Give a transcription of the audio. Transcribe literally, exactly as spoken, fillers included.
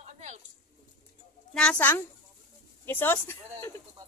Nasang? Jesus?